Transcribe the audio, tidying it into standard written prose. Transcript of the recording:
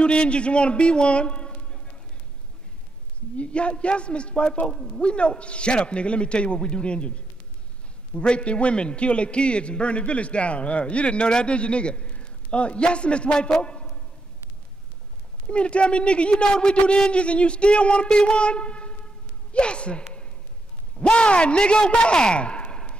To the Indians and want to be one. Yeah, yes, Mr. White folk, we know. Shut up, nigga. Let me tell you what we do to Indians. We rape their women, kill their kids, and burn their village down. You didn't know that, did you, nigga? Yes, Mr. White folk. You mean to tell me, nigga, you know what we do to Indians and you still want to be one? Yes, sir. Why, nigga, why?